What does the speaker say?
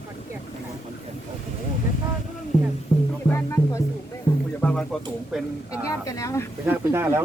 ขอนแก่นค่ะ ขอนแก่นโอ้โห แล้วก็ร่วมกับผู้ใหญ่บ้านบ้านขัวสูงด้วยค่ะ ผู้ใหญ่บ้านบ้านโคสูงเป็น เป็นญาติกันแล้ว เป็นญาติแล้ว